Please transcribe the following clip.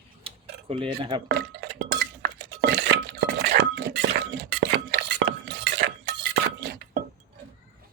โคเลสนะครับ